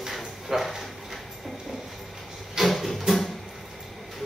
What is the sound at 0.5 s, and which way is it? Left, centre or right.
Speech, centre.